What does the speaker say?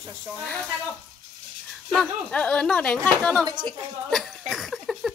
Noj daim nqaij koj los.